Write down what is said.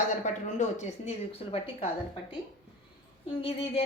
కాజాల పట్టి రెండు వచ్చేసింది. ఇది ఉక్సులు పట్టి, కాజాల పట్టి. ఇంక ఇది.